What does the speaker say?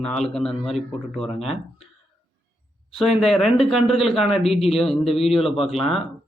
4 கன்று அந்த மாதிரி போட்டுட்டு வராங்க. ஸோ இந்த 2 கன்றுகளுக்கான டீட்டெயிலையும் இந்த வீடியோவில் பார்க்கலாம்.